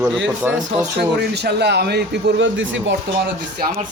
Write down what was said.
যোগাযোগ করতে পারেন। সস্তা করে ইনশাল্লাহ আমি ইতিপূর্বেও দিছি, বর্তমানেও দিচ্ছি। আমার।